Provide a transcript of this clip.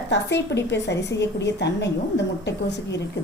தசை பிடிப்பை சரி செய்யக்கூடிய தன்மையும் இந்த முட்டைக்கோசுக்கு இருக்குது.